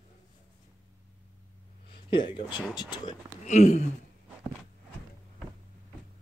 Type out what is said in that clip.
Yeah, go change it to it.